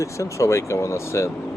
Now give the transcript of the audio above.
দেখছেন সবাই কেমন আছেন?